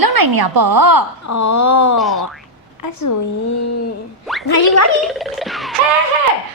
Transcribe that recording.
လုပ်နိုင်နေရပေါ့။ အော်အဲ့ဆိုရင်ငါယူပါပြီ။ ဟဲဟဲ။